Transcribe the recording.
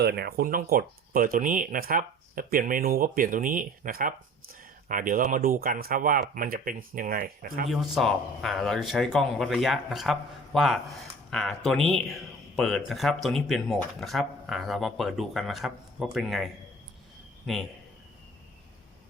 ดเนี่ยคุณต้องกดเปิดตัวนี้นะครับ แล้วเปลี่ยนเมนูก็เปลี่ยนตัวนี้นะครับ เดี๋ยวเรามาดูกันครับว่ามันจะเป็นยังไงนะครับที่ทดสอบเราจะใช้กล้องวัดระยะนะครับว่า ตัวนี้เปิดนะครับ ตัวนี้เปลี่ยนโหมดนะครับเรามาเปิดดูกันนะครับว่าเป็นไง นี่